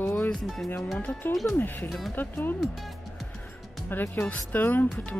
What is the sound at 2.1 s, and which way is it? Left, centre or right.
Speech, left.